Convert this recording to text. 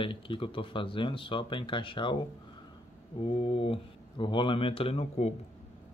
O que que eu tô fazendo só para encaixar o rolamento ali no cubo.